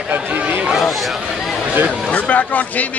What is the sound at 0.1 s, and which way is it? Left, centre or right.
Chatter, right.